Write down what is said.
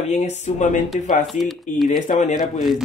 Bien, es sumamente fácil y de esta manera pues